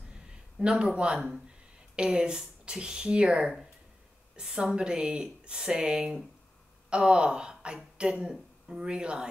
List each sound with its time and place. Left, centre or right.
0.3 s a woman's voice: centre